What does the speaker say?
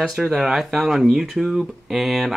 Tester that I found on YouTube, and